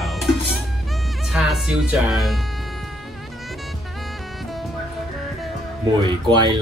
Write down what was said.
叉燒醬、玫瑰。